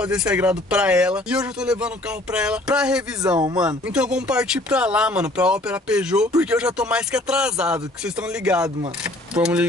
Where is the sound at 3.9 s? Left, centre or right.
Centre.